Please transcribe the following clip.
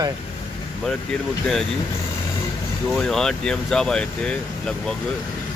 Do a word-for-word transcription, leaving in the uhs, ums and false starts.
हमारे तीन मुद्दे हैं जी। जो यहाँ डी एम साहब आए थे लगभग।